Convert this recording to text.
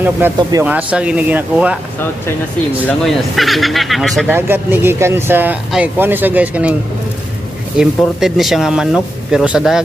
Manok na to yung asa gini ginakuha. South China Sea, mulangoy na sa tubig na. Ang sa dagat ni gikan sa ay kuan ni siya guys, kaning imported ni siya nga manok pero sa dagat.